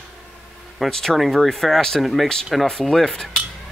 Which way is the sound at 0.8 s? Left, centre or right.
Centre.